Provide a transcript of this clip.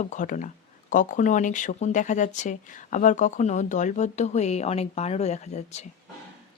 ঘটনা। কখনো অনেক শকুন দেখা যাচ্ছে, আবার কখনো দলবদ্ধ হয়ে অনেক বানরও দেখা যাচ্ছে।